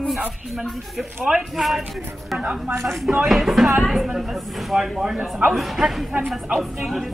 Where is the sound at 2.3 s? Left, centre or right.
Centre.